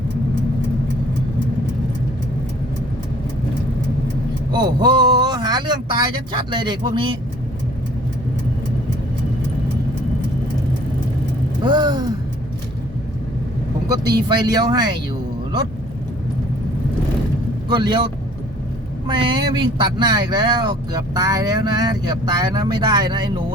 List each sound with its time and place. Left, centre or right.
4.5 s speech: centre
11.6 s a sound: centre
13.8 s speech: centre
17.7 s speech: centre